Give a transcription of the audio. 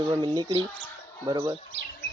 અમે નીકળી, બરોબર.